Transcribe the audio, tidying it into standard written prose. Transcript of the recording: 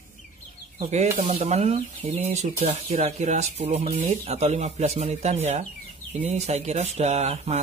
Oke teman-teman, ini sudah kira-kira 10 menit atau 15 menitan ya. Ini saya kira sudah matang.